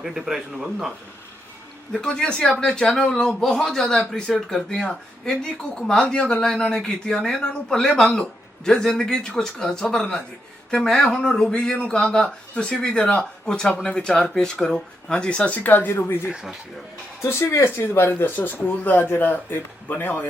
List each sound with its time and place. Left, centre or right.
0.0 s a man's voice: centre
1.9 s speech: centre; by 16.1 s left
16.2 s speech: centre
17.2 s speech: left